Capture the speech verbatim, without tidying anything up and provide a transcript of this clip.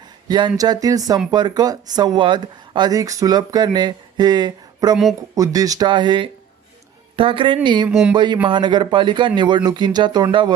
यांच्यातील संपर्क संवाद अधिक सुलभ करणे हे प्रमुख उद्दिष्ट आहे. ठाकरेंनी मुंबई महानगरपालिका निवडणुकीच्या तोंडावर.